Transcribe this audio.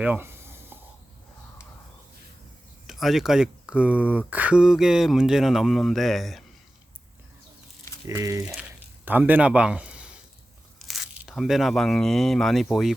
아직까지 크게 문제는 없는데 이 담배나방이 많이 보이고.